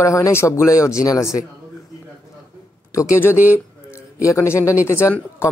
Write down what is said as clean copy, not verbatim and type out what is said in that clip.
করা হয় নাই, সবগুলোই অরিজিনাল আছে। তো কেউ যদি এয়ার কন্ডিশনটা নিতে চান।